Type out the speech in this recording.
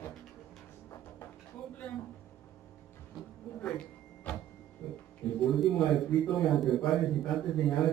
Cumple. Cumple. Y por último, el escrito mediante el cual el licitante señala.